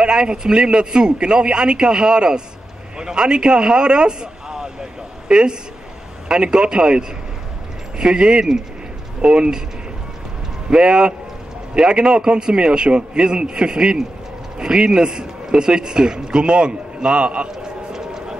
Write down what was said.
Einfach zum Leben dazu. Genau wie Annika Harders. Annika Harders ist eine Gottheit. Für jeden. Und wer... Ja genau, komm zu mir, Joshua. Wir sind für Frieden. Frieden ist das Wichtigste. Guten Morgen. Na, ach.